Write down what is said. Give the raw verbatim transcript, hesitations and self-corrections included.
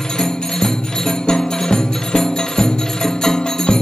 (no speech)